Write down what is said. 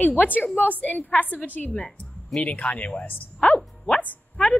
Hey, what's your most impressive achievement? Meeting Kanye West. Oh, what? How did